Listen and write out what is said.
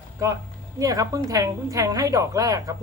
ก็เนี่ยครับเพิ่งแทงให้ดอกแรกครับ